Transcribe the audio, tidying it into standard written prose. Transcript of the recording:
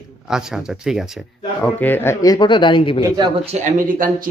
আচ্ছা আচ্ছা, ঠিক আছে, ওকে। এরপরটা ডাইনিং টেবিল। এটা হচ্ছে আমেরিকান।